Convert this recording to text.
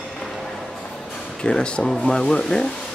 Okay, that's some of my work there.